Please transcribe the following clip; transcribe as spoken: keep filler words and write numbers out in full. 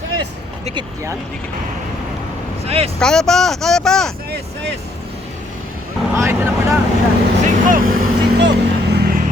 Sais. Dikit yan. Sais. Kaya pa, kaya pa. Sais, sais. Ah, ito na pala. Cinco. Cinco.